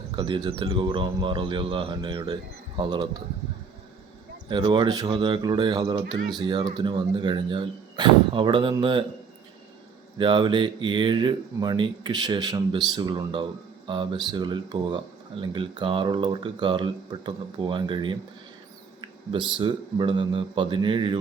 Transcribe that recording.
Khadijatul Kubbra ഉമ്മ റളിയല്ലാഹു അൻഹയുടെ ഹളറത്ത്. ഏർവാടി ശുഹദാക്കളുടെ ഹളറത്തിൽ സിയാറത്തിന് വന്നു കഴിഞ്ഞാൽ അവിടെ നിന്ന് രാവിലെ 7 മണിക്ക് ശേഷം ബസ്സുകളുണ്ടാവും. ആ ബസ്സുകളിൽ പോകാം. അല്ലെങ്കിൽ കാറുള്ളവർക്ക് കാറിൽ പെട്ടെന്ന് പോകാൻ കഴിയും. ബസ് ഇവിടെ നിന്ന് 17 രൂപ.